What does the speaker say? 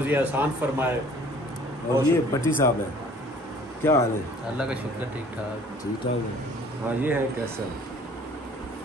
आसान फरमाए। और ये भट्टी साहब है, क्या हाल है? अल्लाह का शुक्र, ठीक ठाक। ठीक ठाक है। हाँ, ये है कैसा।